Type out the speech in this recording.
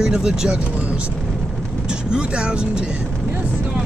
Of the Juggalos, 2010. This is going.